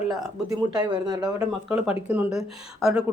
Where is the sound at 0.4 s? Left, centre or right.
Centre.